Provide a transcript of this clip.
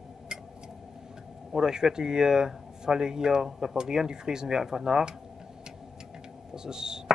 Oder ich werde die Falle hier reparieren, die fräsen wir einfach nach. Das ist